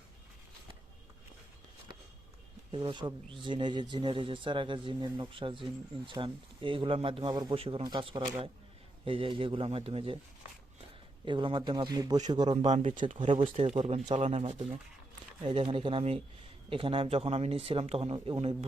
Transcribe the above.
এগুলো সব জিন, এই যে জিনের, এই যে চারাকে জিনের নকশা, জিন ইনসান, এইগুলোর মাধ্যমে আবার বশীকরণ কাজ করা যায়। এই যে এগুলোর মাধ্যমে, যে এগুলোর মাধ্যমে আপনি বশীকরণ, বান বিচ্ছেদ ঘরে বসে থেকে করবেন চালানের মাধ্যমে। এই দেখেন, এখানে যখন আমি নিচ্ছিলাম তখন উনি।